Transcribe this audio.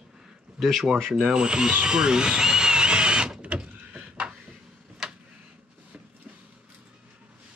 dishwasher now with these screws.